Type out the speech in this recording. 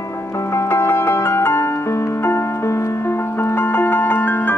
(no speech)